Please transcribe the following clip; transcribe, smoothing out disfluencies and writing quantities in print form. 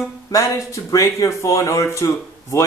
Manage to break your phone or to void